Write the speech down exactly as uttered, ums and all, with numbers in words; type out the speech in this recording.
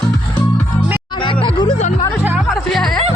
আমি একটা গুরুজন মানুষ, আমার।